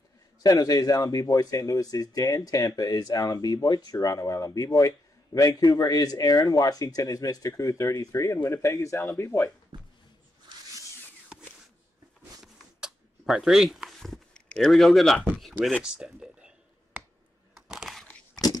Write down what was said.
San Jose is Alan B. Boy. St. Louis is Dan. Tampa is Alan B. Boy. Toronto, Alan B. Boy. Vancouver is Aaron. Washington is Mr. Crew 33. And Winnipeg is Alan B. Boy. Part 3. Here we go. Good luck with Extended.